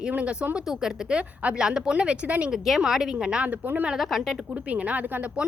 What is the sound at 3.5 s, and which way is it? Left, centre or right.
Speech, right.